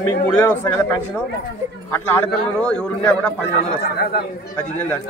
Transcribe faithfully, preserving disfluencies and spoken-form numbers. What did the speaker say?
మీకు మూడు వేలు వస్తాయి కదా పెన్షన్, అట్లా ఆడపిల్లలు ఎవరున్నా కూడా పదిహేను వందలు వస్తాయి, పదిహేను వేలు.